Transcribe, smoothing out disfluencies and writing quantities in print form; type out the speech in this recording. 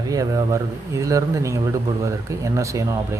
நிறைய வருது. இதிலிருந்து நீங்கள் விடுபடுவதற்கு என்ன செய்யணும்?